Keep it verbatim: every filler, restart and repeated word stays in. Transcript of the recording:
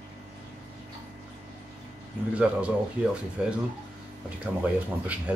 Und wie gesagt, also auch hier auf den Felsen, habe die Kamera jetzt mal ein bisschen heller.